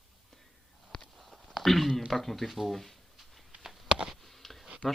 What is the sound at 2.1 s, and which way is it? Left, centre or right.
Speech, centre.